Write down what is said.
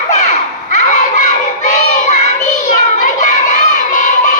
அவர் கருப்பு காந்தியம் படிக்காத மேதை.